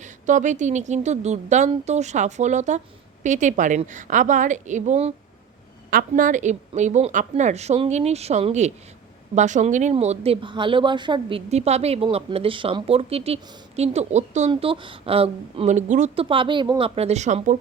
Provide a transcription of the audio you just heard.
তবে তিনি কিন্তু দুর্দান্ত সফলতা পেতে পারেন। আবার এবং আপনার সঙ্গিনীর সঙ্গে বা সঙ্গিনীর মধ্যে ভালোবাসার বৃদ্ধি পাবে এবং আপনাদের সম্পর্কটি কিন্তু অত্যন্ত মানে গুরুত্ব পাবে এবং আপনাদের সম্পর্ক।